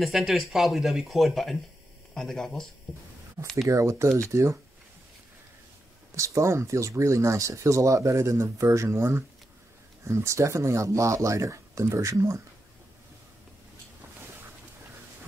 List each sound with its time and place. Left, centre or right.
0.0 s speech: centre
3.6 s speech: right
6.1 s speech: right